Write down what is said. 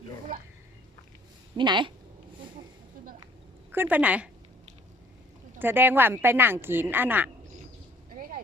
มีไหน ขึ้นไปไหน แสดงว่ามันไปนั่งกิ๋นอันน่ะ